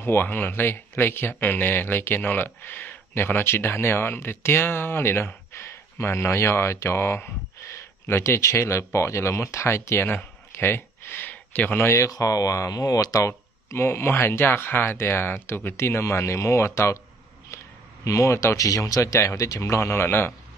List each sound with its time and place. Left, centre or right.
0.0 s speech: left
10.5 s a sound: left
11.8 s speech: left
12.1 s speech: left
13.7 s speech: left
18.0 s a man's voice: left
18.6 s speech: left
19.1 s speech: left